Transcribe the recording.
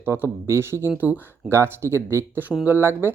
তত বেশি কিন্তু গাছটিকে দেখতে সুন্দর লাগবে।